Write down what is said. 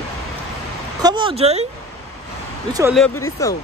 Come on, Jay. With your little bitty self.